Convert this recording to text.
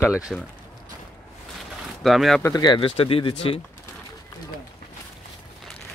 Collection. তো আমি আপনাদেরকে অ্যাড্রেসটা দিয়ে দিচ্ছি।